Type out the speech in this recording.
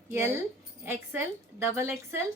L, XL, double XL.